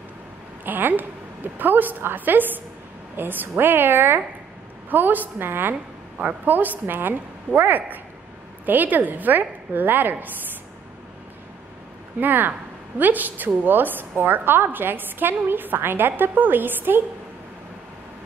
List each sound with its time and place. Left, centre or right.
0.7 s a woman's voice: right
12.2 s a woman's voice: right